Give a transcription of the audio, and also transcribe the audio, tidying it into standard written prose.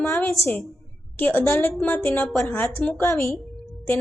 આવે છે કે અદાલતમાં તેના પર હાથ મુકાવી. તેના.